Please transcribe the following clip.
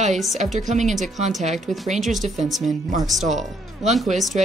Ice after coming into contact with Rangers defenseman Marc Staal. Lundqvist read